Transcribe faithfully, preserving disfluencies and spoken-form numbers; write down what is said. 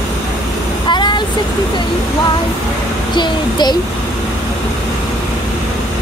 L L sixty-three Y J D.